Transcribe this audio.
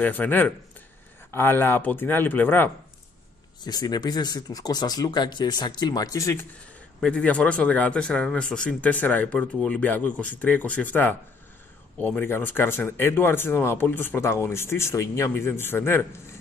Φενέρ. Αλλά από την άλλη πλευρά και στην επίθεση τους Κώστας Λούκα και Σακίλ Μακίσικ, με τη διαφορά στο 14 να είναι στο συν 4 υπέρ του Ολυμπιακού 23-27. Ο Αμερικανός Κάρσεν Έντουαρτς ήταν ο απόλυτος πρωταγωνιστής στο 9-0 της Φενέρ.